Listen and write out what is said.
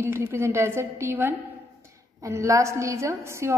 Represent as a T1, and lastly is a C.